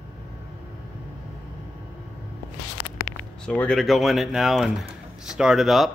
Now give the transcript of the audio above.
So we're gonna go in it now and start it up.